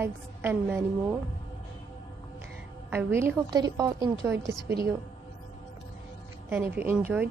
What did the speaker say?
and many more. I really hope that you all enjoyed this video, and if you enjoyed